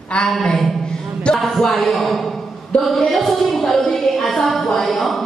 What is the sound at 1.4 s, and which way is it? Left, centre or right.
A man's voice, centre.